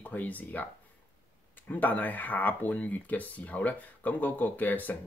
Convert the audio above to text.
Crazy 㗎。咁但係下半月嘅時候咧，咁嗰個嘅成